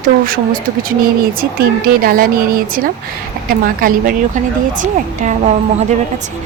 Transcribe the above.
তো সমস্ত কিছু নিয়ে নিয়েছি, তিনটে ডালা নিয়ে নিয়েছিলাম, একটা মা কালীবাড়ির ওখানে দিয়েছি, একটা বাবা মহাদেবের কাছে।